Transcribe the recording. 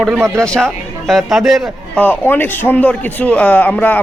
Model মাদ্রাসা, তাদের অনেক সুন্দর কিছু আমরা।